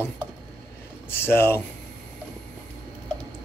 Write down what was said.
So.